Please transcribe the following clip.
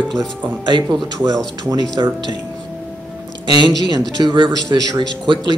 Wickliffe on April the 12th, 2013. Angie and the Two Rivers Fisheries quickly